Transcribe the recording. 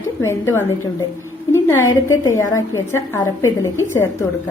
വെന്ത് വന്നിട്ടുണ്ട്. ഇനി നേരത്തെ തയ്യാറാക്കി വെച്ച അരപ്പ് ഇതിലേക്ക് ചേർത്ത് കൊടുക്കാം.